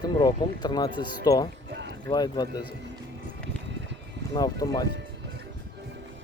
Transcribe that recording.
Роком 13100, 2,2 дизель. На автоматі.